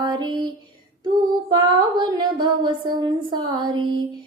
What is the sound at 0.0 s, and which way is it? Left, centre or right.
Music, centre.